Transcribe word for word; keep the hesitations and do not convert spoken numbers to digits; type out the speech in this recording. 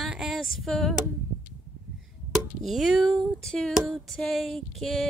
I asked for you to take it.